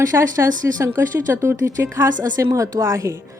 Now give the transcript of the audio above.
शास्त्रात श्री संकष्टी चतुर्थीचे खास असे महत्त्व आहे.